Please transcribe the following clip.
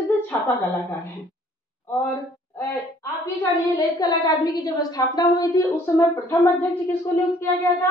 छापा कलाकार हैं। और आप ये जानिए, ललित कला अकादमी की जब स्थापना हुई थी उस समय प्रथम अध्यक्ष किसको नियुक्त किया गया था?